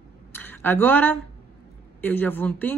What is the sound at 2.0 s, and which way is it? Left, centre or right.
Speech, centre.